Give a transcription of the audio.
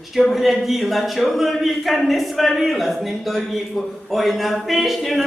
Щоб гляділа чоловіка, не сварила з ним до віку. Ой, на вишню, на